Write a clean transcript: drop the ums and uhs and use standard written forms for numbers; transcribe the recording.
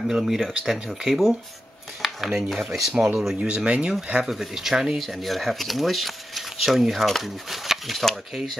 Millimeter extension cable, and then you have a small little user manual. Half of it is Chinese and the other half is English, showing you how to install the case.